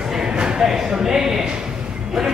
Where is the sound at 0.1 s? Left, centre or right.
Centre.